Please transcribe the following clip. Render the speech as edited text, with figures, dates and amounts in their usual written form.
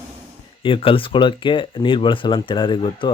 ಈಗ ಕಲಿಸ್ಕೊಳ್ಳೋಕ್ಕೆ ನೀರು ಬಳಸಲ್ಲ ಅಂತ ಎಲ್ಲರಿಗೂ ಗೊತ್ತು.